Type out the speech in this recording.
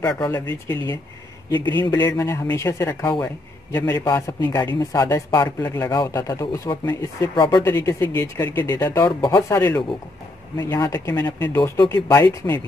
Petrol average के लिए ये ग्रीन ब्लेड मैंने हमेशा से रखा हुआ है। जब मेरे पास अपनी गाड़ी में सादा स्पार्क प्लग लगा होता था तो उस वक्त मैं इससे प्रॉपर तरीके से गेज करके देता था और बहुत सारे लोगों को, मैं यहाँ तक कि मैंने अपने दोस्तों की बाइक्स में भी।